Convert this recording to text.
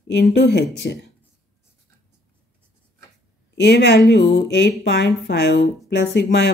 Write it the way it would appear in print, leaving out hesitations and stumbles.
Into H. A value 8.5 plus sigma.